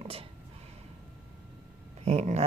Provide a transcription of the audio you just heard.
Painting.